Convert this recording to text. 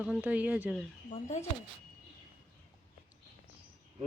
তখন তো ইয়ে হয়ে যাবে। বন্ধ হয়ে যাবে।